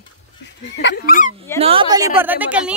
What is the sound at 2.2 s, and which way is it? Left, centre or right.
Speech, centre.